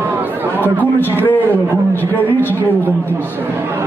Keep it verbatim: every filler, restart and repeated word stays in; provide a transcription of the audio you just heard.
Qualcuno ci crede, qualcuno non ci crede, io ci credo tantissimo.